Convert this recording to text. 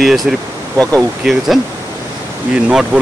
यसरी पक्का उक्किएका छन्। यी नट।